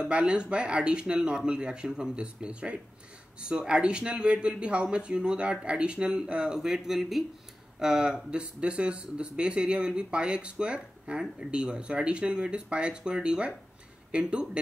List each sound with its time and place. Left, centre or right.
0.0 s speech: right